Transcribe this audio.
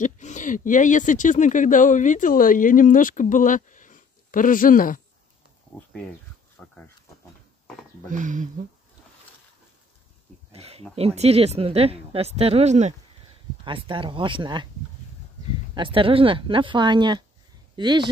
Я, если честно, когда увидела, я немножко была поражена. Успеешь, покажешь потом. Блин. Интересно, да? Осторожно. Осторожно. Осторожно, Нафаня. Здесь